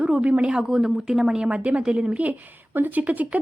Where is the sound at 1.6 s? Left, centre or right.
Right.